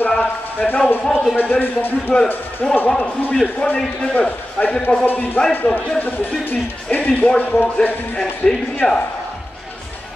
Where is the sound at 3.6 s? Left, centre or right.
Left.